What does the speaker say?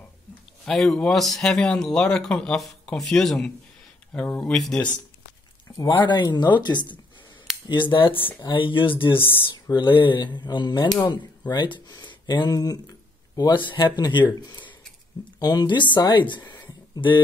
I was having a lot of confusion with this. What I noticed is that I use this relay on manual, right? And what happened here? On this side, the